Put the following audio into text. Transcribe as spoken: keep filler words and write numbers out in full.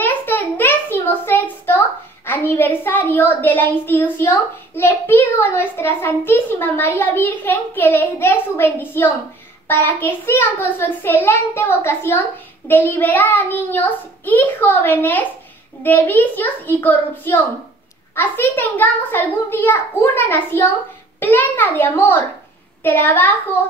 Este décimo sexto aniversario de la institución, le pido a nuestra Santísima María Virgen que les dé su bendición para que sigan con su excelente vocación de liberar a niños y jóvenes de vicios y corrupción. Así tengamos algún día una nación plena de amor, trabajo.